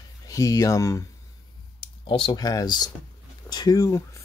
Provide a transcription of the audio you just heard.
He also has two